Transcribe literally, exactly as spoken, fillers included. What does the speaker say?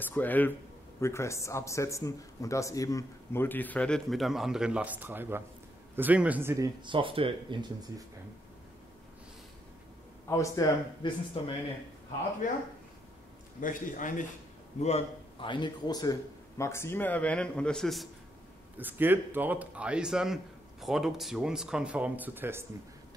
S Q L-Requests absetzen und das eben multithreaded mit einem anderen Lasttreiber. Deswegen müssen Sie die Software intensiv kennen. Aus der Wissensdomäne Hardware möchte ich eigentlich nur eine große Maxime erwähnen und das ist, es gilt dort eisern produktionskonform zu testen.